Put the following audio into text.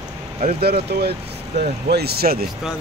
عارف، دا راته وایي، دا وایي چا دی؟